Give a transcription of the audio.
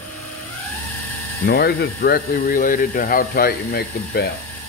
Noise is directly related to how tight you make the belt.